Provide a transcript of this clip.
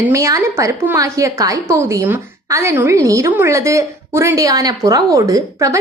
மென்மையான பருப்புமாகிய காய்ப்பகுதியும் அதனுள் நீரும் உள்ளது. உருண்டையான புறவோடு.